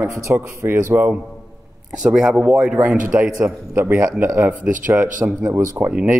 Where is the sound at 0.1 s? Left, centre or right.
Right.